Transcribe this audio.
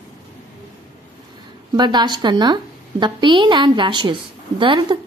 बर्दाश्त करना। The pain and rashes, दर्द।